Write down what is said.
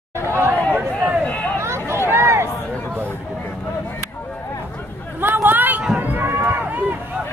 Everybody to get down there. Come on, White!